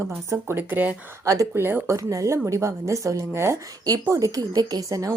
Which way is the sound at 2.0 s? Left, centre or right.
Right.